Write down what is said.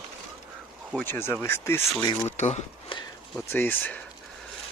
Хоче завести сливу, то оце із.